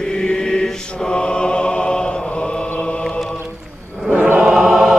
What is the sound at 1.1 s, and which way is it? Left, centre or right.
Music, centre.